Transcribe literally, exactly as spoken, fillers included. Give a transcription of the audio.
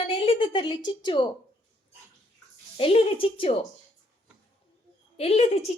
ನಾನು ಎಲ್ಲಿಂದ ತರಲಿ ಚಿಚ್ಚು? ಎಲ್ಲಿದೆ ಚಿಚ್ಚು? ಎಲ್ಲಿದೆ?